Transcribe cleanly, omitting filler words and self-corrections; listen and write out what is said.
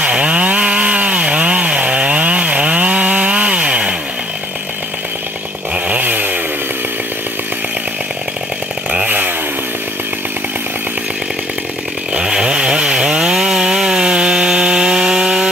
(no speech)